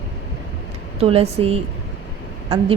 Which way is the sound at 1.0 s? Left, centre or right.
Right.